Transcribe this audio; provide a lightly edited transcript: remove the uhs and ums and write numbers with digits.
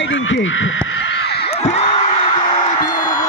Kick.